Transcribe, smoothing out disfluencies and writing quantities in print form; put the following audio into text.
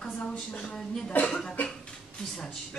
Okazało się, że nie da się tak pisać.